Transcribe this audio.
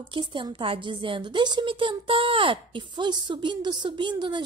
Quis tentar, dizendo: "Deixe-me tentar!" E foi subindo, subindo na